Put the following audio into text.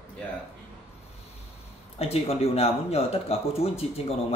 Dạ. Anh chị còn điều nào muốn nhờ tất cả cô chú anh chị trên cộng đồng mạng?